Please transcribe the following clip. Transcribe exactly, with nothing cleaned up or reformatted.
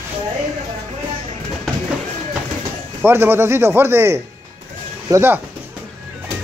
Fuerte, motorcito, fuerte. Flotá.